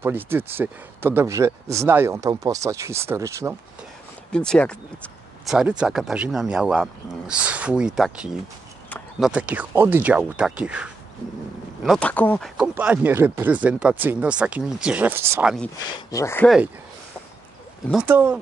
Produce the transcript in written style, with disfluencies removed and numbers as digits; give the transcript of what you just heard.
Politycy to dobrze znają tą postać historyczną. Więc jak caryca Katarzyna miała swój taki, no takich oddział takich, no taką kompanię reprezentacyjną z takimi drzewcami, że hej, no to